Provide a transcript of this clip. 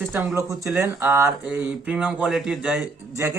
সিস্টেমগুলো খুঁজছিলেন আর এই প্রিমিয়াম কোয়ালিটির জ্যাকেট।